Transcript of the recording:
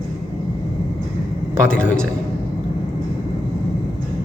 বাতিল হয়ে যায়।